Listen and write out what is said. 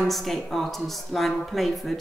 Landscape artist Lionel Playford.